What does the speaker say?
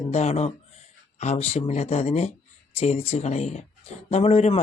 എന്താണോ ആവശ്യമില്ലാത്ത അതിനെ ഛേദിച്ച് കളയുക. നമ്മളൊരു.